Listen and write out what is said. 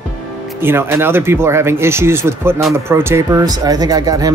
You know, and other people are having issues with putting on the ProTapers. I think I got him